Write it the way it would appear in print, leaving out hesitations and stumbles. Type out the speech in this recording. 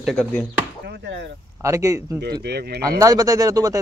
कर दिए। अरे कि अंदाज बता दे रहा, तू बता।